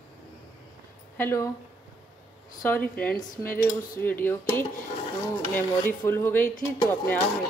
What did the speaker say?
Hello, sorry friends, मेरे उस video की मेमोरी फुल हो गई थी तो अपने आप।